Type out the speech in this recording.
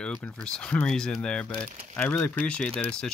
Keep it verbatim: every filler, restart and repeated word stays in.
Open for some reason there, but I really appreciate that it's such